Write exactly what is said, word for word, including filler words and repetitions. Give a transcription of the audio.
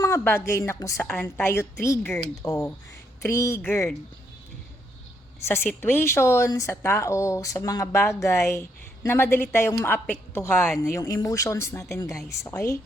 Mga bagay na kung saan tayo triggered o triggered sa situation, sa tao, sa mga bagay na madali tayong maapektuhan, yung emotions natin, guys, okay?